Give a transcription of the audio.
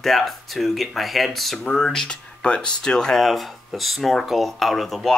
depth to get my head submerged, but still have the snorkel out of the water.